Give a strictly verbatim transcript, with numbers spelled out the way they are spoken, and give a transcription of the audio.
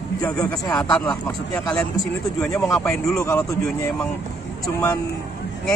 Jaga kesehatan lah. Maksudnya kalian kesini tujuannya mau ngapain dulu? Kalau tujuannya emang cuman.